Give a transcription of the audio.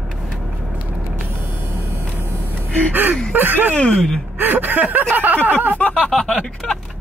Dude! Fuck!